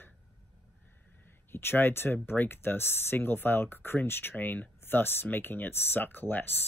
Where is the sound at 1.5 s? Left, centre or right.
Left.